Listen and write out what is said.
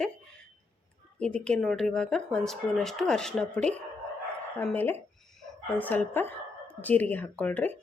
ಇದಕ್ಕೆ ನೋಡಿರಿ, ಇವಾಗ ಒಂದು ಸ್ಪೂನಷ್ಟು ಅರಿಶಿನ ಪುಡಿ, ಆಮೇಲೆ ಒಂದು ಸ್ವಲ್ಪ ಜೀರಿಗೆ ಹಾಕ್ಕೊಳ್ರಿ.